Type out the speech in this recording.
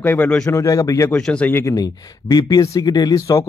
Evaluation हो जाएगा, भैया क्वेश्चन सही है कि नहीं। बीपीएससी की डेली 100।